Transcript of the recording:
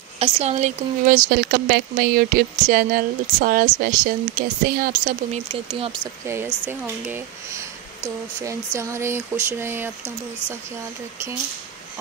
अस्सलाम वालेकुम viewers, welcome back my YouTube channel Sara's Fashion. कैसे हैं आप सब? उम्मीद करती हूँ आप सब खैरियत से होंगे। तो फ्रेंड्स, जहाँ रहें खुश रहें, अपना बहुत सा ख्याल रखें।